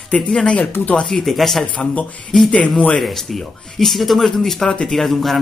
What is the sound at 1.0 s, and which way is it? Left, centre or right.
Speech, centre.